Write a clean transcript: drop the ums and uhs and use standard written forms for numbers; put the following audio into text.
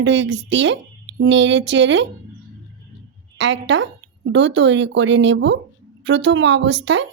Weeks দিয়ে নেড়ে চেড়ে একটা ডো তৈরি করে নেব। প্রথম অবস্থায়।